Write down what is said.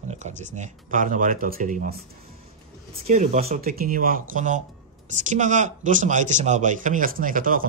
こんな感じですね。パールのバレッタをつけていきます。つける場所的には、この隙間がどうしても空いてしまう場合、髪が少ない方はこ